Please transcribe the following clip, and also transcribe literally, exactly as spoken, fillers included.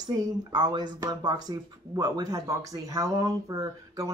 I always love Boxy. What, we've had Boxy how long for going